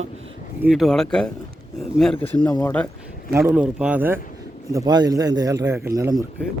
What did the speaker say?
இங்கிட்டு வடக்க மேற்கு சின்ன ஓடை, நடுவில் ஒரு பாதை. இந்த பாதையில் தான் இந்த 7.5 ஏக்கர் நிலம் இருக்குது.